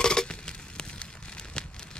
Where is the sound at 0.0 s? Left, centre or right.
Left.